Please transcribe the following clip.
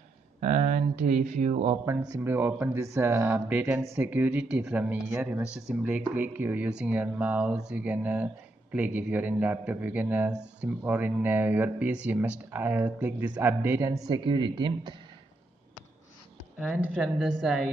And if you simply open this update and security from here, you must simply click you using your mouse. You can click. If you are in laptop, you can or in your PC, you must click this update and security. And from the side